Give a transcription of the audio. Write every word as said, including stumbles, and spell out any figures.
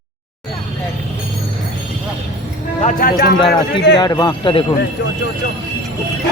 দেখুন দাদা, কি বিরাট বাঁকটা দেখুন।